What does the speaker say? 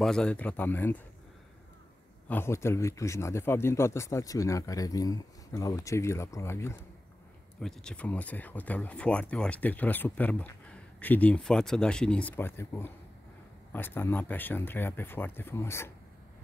Baza de tratament a hotelului Tujna. De fapt, din toată stațiunea care vin de la orice vilă, probabil. Uite ce frumos e hotelul, foarte, o arhitectură superbă. Și din față, dar și din spate, cu asta nape așa între ea pe foarte frumos.